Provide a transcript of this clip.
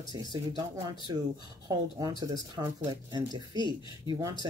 So you don't want to hold on to this conflict and defeat. You want to